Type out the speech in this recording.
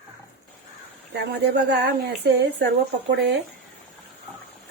त्यामध्ये बघा, मी असे सर्व पकोडे.